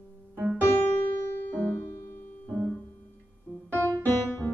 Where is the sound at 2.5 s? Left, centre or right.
Centre.